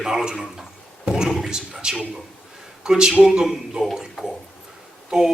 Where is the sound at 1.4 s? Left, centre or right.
Centre.